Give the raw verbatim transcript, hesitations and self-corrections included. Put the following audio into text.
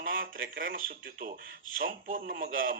త్రికరణ శుద్ధితో సంపూర్ణముగా.